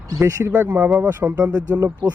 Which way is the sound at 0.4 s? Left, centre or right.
Right.